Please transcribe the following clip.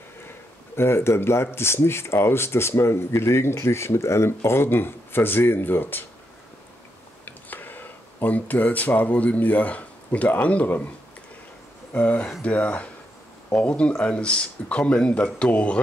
Dann bleibt es nicht aus, dass man gelegentlich mit einem Orden versehen wird. Und zwar wurde mir unter anderem der Orden eines Commendatore.